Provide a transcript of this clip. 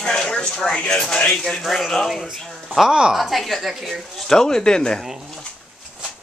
Where's Granny? You got $1,800. Ah. I'll take it up there, Carrie. Stole it, didn't they? Mm-hmm.